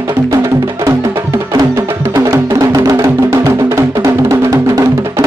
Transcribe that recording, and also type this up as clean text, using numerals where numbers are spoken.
(no speech)